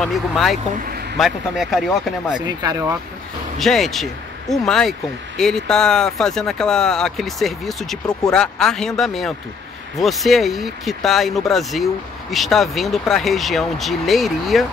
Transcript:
Amigo Maicon. Maicon também é carioca, né, Maicon? Sim, carioca. Gente, o Maicon, ele tá fazendo aquele serviço de procurar arrendamento. Você aí que tá aí no Brasil, está vindo para a região de Leiria.